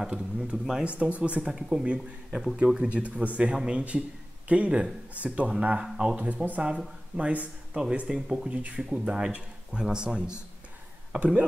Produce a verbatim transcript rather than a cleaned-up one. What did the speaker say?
Todo mundo e tudo mais. Então, se você está aqui comigo, é porque eu acredito que você realmente queira se tornar autorresponsável, mas talvez tenha um pouco de dificuldade com relação a isso. A primeira